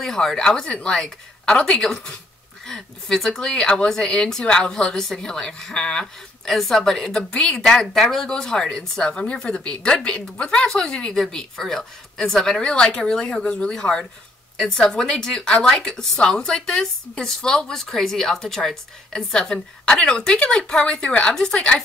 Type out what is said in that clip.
Hard. I wasn't like, I don't think it, physically I wasn't into it. I was just sitting here like, huh, and stuff. But the beat, that really goes hard and stuff. I'm here for the beat. Good beat. With rap songs, you need good beat for real and stuff. And I really like how it goes really hard and stuff. When they do, I like songs like this. His flow was crazy off the charts and stuff. And I don't know, thinking like partway through it, I'm just like, I